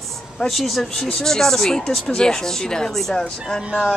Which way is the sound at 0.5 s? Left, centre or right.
Centre.